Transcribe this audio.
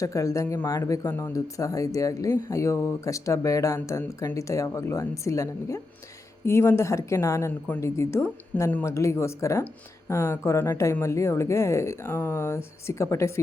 ಕಳ್ದಂಗೆ ಮಾಡಬೇಕು ಅನ್ನೋ ಒಂದು ಉತ್ಸಾಹ ಇದೆ ಆಗಲಿ, ಅಯ್ಯೋ ಕಷ್ಟ ಬೇಡ ಅಂತ ಖಂಡಿತ ಯಾವಾಗಲೂ ಅನಿಸಿಲ್ಲ ನನಗೆ. ಈ ಒಂದು ಹರಕೆ ನಾನು ಅಂದ್ಕೊಂಡಿದ್ದಿದ್ದು ನನ್ನ ಮಗಳಿಗೋಸ್ಕರ. ಕೊರೋನಾ ಟೈಮಲ್ಲಿ ಅವಳಿಗೆ ಸಿಕ್ಕಾಪಟ್ಟೆ.